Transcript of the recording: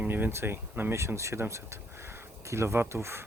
Mniej więcej na miesiąc 700 kW.